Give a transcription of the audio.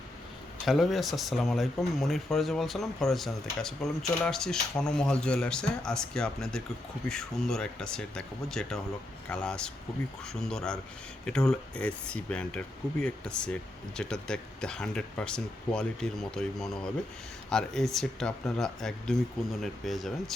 Hello viewers, আসসালামু আলাইকুম। মনির ফরাজি বলছিলাম, ফরাজি চ্যানেল থেকে আশা করলাম চলে আসছি স্বর্ণমহল জুয়েলার্সে। আজকে আপনাদেরকে খুবই সুন্দর একটা সেট দেখাবো, যেটা হলো কালাস খুবই সুন্দর। আর এটা হলো এসি ব্যান্ডের খুবই একটা সেট, যেটা দেখতে 100% কোয়ালিটির মতোই মনে হবে। আর এই সেটটা আপনারা একদমই কুন্দনের পেয়ে যাবেন।